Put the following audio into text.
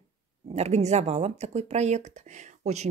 Организовала такой проект. Очень